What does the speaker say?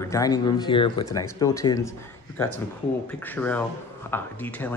Dining room here with the nice built-ins. You've got some cool picturel detailing.